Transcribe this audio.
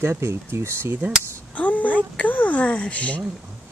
Debbie, do you see this? Oh my gosh. Why?